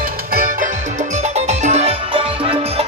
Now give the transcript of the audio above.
(no speech)